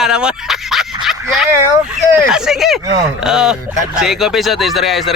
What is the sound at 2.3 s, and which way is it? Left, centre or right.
Speech, centre.